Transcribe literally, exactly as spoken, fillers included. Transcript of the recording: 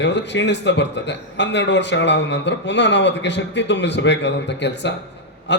ಅದು ಕ್ಷೀಣಿಸ್ತಾ ಬರ್ತದೆ. ಹನ್ನೆರಡು ವರ್ಷಗಳಾದ ನಂತರ ಪುನಃ ನಾವು ಅದಕ್ಕೆ ಶಕ್ತಿ ತುಂಬಿಸಬೇಕಾದಂಥ ಕೆಲಸ.